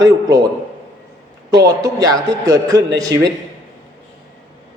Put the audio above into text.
กริ้วโกรธ โกรธทุกอย่างที่เกิดขึ้นในชีวิต